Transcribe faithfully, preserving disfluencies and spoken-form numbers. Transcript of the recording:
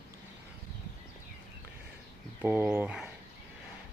Бо.